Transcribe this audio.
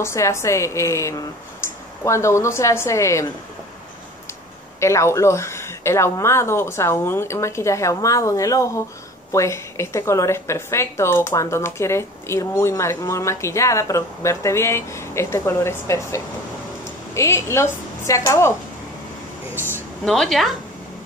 Se hace, cuando uno se hace el ahumado, o sea, un maquillaje ahumado en el ojo, pues este color es perfecto. O cuando no quieres ir muy, muy maquillada, pero verte bien, este color es perfecto. Y se acabó. No, ya.